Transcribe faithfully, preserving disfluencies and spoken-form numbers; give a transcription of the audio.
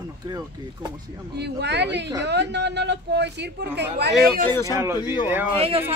No creo que, ¿cómo se llama? Igual yo no, no lo puedo decir porque igual ellos, ellos, ellos han pedido. Ellos.